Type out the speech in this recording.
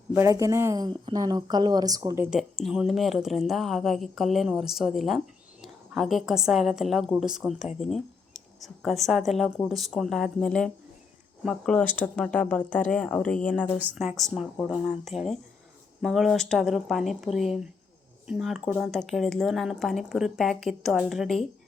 ಬೆಳಗ್ಗೆನೇ ನಾನು ಕಲ್ಲು ಒರೆಸ್ಕೊಂಡಿದ್ದೆ, ಹುಣ್ಣಿಮೆ ಇರೋದ್ರಿಂದ, ಹಾಗಾಗಿ ಕಲ್ಲೇನು ಒರೆಸೋದಿಲ್ಲ. ಹಾಗೆ ಕಸ ಎಲ್ಲದೆಲ್ಲ ಗೂಡಿಸ್ಕೊತಾ ಇದ್ದೀನಿ. ಸೊ ಕಸ ಅದೆಲ್ಲ ಗೂಡಿಸ್ಕೊಂಡಾದಮೇಲೆ ಮಕ್ಕಳು ಅಷ್ಟೊತ್ತು ಮಟ್ಟ ಬರ್ತಾರೆ, ಅವ್ರಿಗೆ ಏನಾದರೂ ಸ್ನ್ಯಾಕ್ಸ್ ಮಾಡಿಕೊಡೋಣ ಅಂಥೇಳಿ. ಮಗಳು ಅಷ್ಟಾದರೂ ಪಾನಿಪುರಿ ಮಾಡಿಕೊಡು ಅಂತ ಕೇಳಿದ್ಲು. ನಾನು ಪಾನಿಪುರಿ ಪ್ಯಾಕ್ ಇತ್ತು ಆಲ್ರೆಡಿ.